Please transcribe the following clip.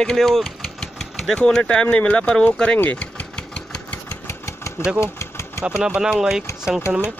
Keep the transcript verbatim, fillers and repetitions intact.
के लिए वो देखो उन्हें टाइम नहीं मिला, पर वो करेंगे। देखो अपना बनाऊंगा एक संगठन में।